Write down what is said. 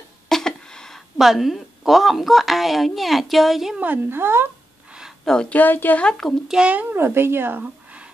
Bệnh cũng không có ai ở nhà chơi với mình hết. Đồ chơi chơi hết cũng chán rồi bây giờ.